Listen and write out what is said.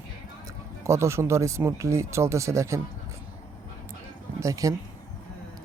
কত সুন্দর স্মুথলি চলতেছে, দেখেন দেখেন।